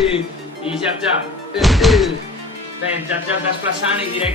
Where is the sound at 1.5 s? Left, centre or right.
Centre.